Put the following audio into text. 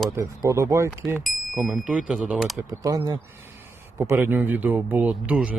Вподобайки, коментуйте, задавайте питання. В попередньому відео було дуже